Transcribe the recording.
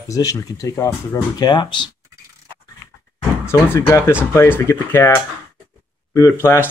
Position, we can take off the rubber caps. So once we've got this in place, we get the cap, we would